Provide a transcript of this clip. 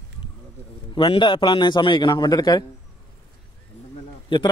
വെണ്ട എപ്പോഴാണ് സമയക്കണം വെണ്ടെടുക്കാൻ? എത്ര?